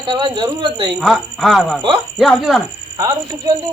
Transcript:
કરવાની જરૂર જ નહીં. હા હા હા. હો? એ આવજો તાને. સારું, સુખ શાંતિ.